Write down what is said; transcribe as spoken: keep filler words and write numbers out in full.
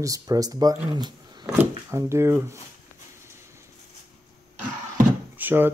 Just press the button, undo, shut.